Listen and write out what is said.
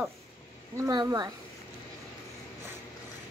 Mama.